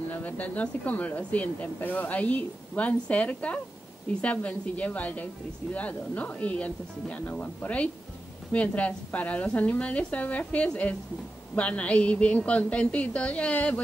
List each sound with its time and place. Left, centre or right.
0.1 s a woman's voice: left